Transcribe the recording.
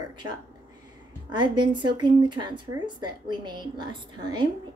Workshop. I've been soaking the transfers that we made last time.